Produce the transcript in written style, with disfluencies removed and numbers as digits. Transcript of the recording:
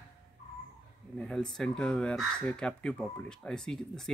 In a health center where, say, captive population, I see the same.